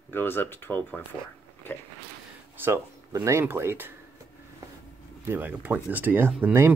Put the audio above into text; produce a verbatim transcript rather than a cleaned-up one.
Goes up to twelve point four. Okay, so the nameplate, see if I can point this to you. The name.